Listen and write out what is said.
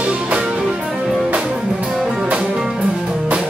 (no speech)